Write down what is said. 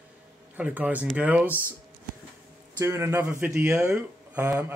Hello guys and girls, doing another video.